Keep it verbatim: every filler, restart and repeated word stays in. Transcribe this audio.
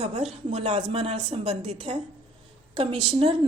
خبر ملازماں نال سمبندھت ہے۔ کمشنر۔